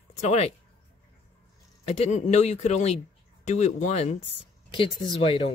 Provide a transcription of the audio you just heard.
It's not what I didn't know you could only do it once. Kids, this is why you don't